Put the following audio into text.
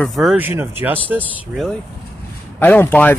Perversion of justice? Really? I don't buy